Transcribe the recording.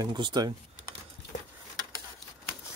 Goes down.